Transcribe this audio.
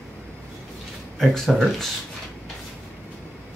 Excerpts.